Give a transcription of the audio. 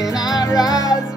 I rise.